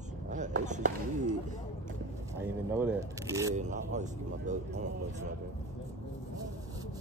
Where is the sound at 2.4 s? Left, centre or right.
Centre.